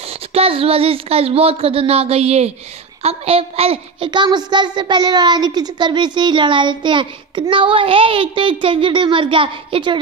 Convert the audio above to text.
Skulls versus skulls बहुत खतरनाक है ये। अब एक काम स्कल्स से पहले लड़ाने के चक्कर में से ही लड़ा लेते हैं। कितना हुआ है, एक तो एक टैंकर मर गया। ये छोटे।